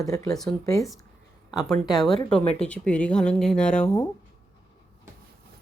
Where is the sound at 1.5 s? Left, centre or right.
Centre.